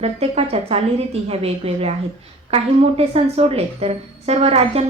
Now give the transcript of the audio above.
प्रत्येकाच्या चालीरीती ह्या वेगवेगळ्या आहेत. काही मोठे सण सोडले तर सर्व राज्यां.